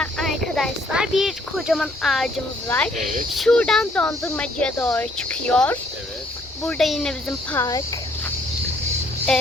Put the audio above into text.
Arkadaşlar, bir kocaman ağacımız var. Evet. Şuradan dondurmacıya doğru çıkıyor. Evet. Burada yine bizim park.